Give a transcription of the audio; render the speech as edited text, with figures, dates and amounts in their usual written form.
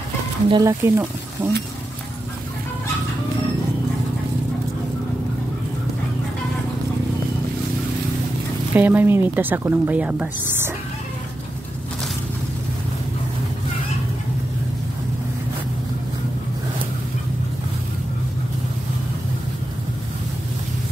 Ang lalaki no. Oh. Kaya mamimitas ako ng bayabas.